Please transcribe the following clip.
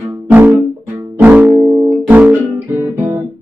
(no speech)